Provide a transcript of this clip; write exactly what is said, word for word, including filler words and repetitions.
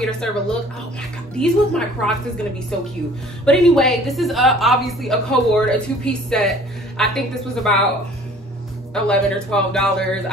To serve a look. Oh my god, these with my Crocs is gonna be so cute. But anyway, this is uh, obviously a co-ord, a two-piece set. I think this was about eleven or twelve dollars.